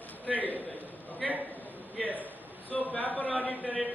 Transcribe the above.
Trail. Okay? Yes. So paper audit.